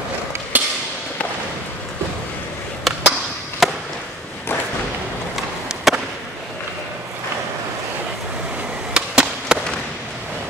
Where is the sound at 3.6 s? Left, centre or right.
Centre.